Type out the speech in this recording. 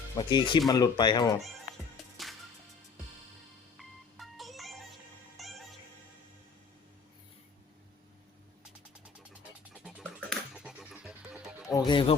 เมื่อกี้คลิปมันหลุดไปครับผม โอเคเพื่อ